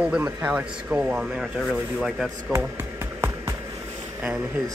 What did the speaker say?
Golden metallic skull on there, which I really do like that skull. And his